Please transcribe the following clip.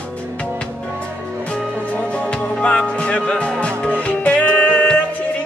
Heaven.